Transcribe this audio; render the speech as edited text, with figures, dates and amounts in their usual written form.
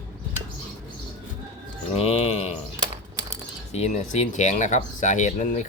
นี่ ซีลแข็งนะครับ สาเหตุมันไม่